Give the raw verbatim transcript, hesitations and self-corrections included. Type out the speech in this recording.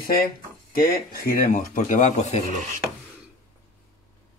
Dice que giremos porque va a cocerlo.